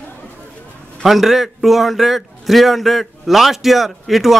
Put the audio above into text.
100, 200, 300. Last year it was.